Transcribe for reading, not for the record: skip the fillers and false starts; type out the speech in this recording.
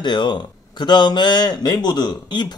돼요. 그 다음에 메인보드. 이